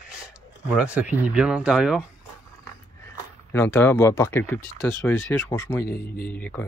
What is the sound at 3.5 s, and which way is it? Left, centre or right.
Speech, centre.